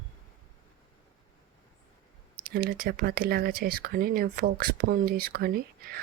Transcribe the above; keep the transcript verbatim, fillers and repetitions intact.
ఇలా చపాతీలాగా చేసుకొని నేను ఫోక్ స్పూన్ తీసుకొని.